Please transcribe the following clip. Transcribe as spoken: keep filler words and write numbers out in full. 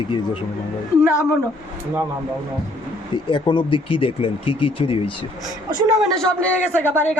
কি যে সময় ভাঙা হয়েছে? না মনো। এখন অবধি কি দেখলেন, কি কি চুরি হয়েছে? শোনা মানে সব নিয়ে গেছে গা বাড়ি।